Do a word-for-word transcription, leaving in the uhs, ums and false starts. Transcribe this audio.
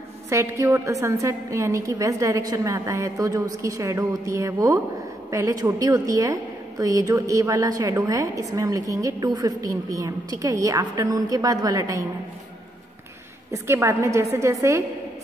Set की ओर, sunset यानी कि वेस्ट डायरेक्शन में आता है, तो जो उसकी शेडो होती है वो पहले छोटी होती है। तो ये जो ए वाला शेडो है इसमें हम लिखेंगे to fifteen P M, ठीक है, ये आफ्टरनून के बाद वाला टाइम है। इसके बाद में जैसे जैसे।